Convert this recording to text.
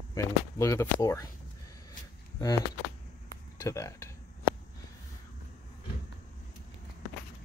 I mean, look at the floor. That to that.